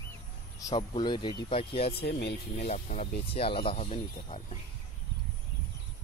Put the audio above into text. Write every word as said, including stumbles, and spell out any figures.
সবগুলোই রেডি পাখি আছে, মেল ফিমেল আপনারা বেছে আলাদাভাবে নিতে পারবেন।